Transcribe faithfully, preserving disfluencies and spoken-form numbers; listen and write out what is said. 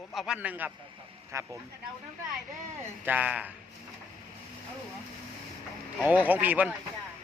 ผมเอาพันหนึ่งครับ ครับผม เดาน้ำได้เด้อ จ้า โอ้ของพี่เพิ่น จ้า